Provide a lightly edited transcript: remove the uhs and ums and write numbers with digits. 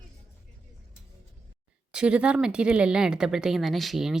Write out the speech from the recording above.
Churidar material എല്ലാം എടുത്തപ്പോഴത്തേക്കും തന്നെ ക്ഷീണിച്ചു.